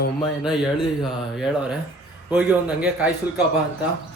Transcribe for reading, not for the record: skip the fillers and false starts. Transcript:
ಅಮ್ಮ ಏನೋ ಹೇಳೋರೆ, ಹೋಗಿ ಒಂದು ಹಂಗೆ ಕಾಯಿ ಸುಲ್ಕ ಬಾ ಅಂತ.